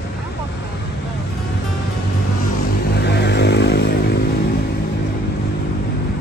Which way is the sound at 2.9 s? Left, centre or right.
Left.